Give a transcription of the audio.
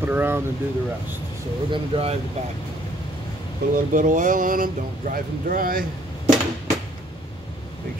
Put around and do the rest. So we're going to drive the back. Put a little bit of oil on them. Don't drive them dry. Make